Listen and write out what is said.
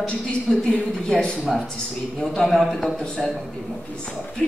Znači, ti ljudi jesu narcisoidni, o tome opet dr. Sedmak divno pisao.